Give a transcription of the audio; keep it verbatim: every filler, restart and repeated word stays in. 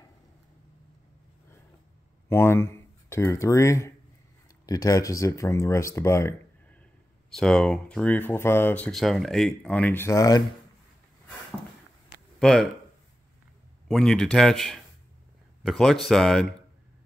One, two, three, detaches it from the rest of the bike. So three, four, five, six, seven, eight on each side. But when you detach the clutch side,